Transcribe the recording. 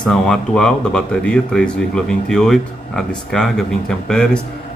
Atual da bateria 3,28, a descarga 20 amperes.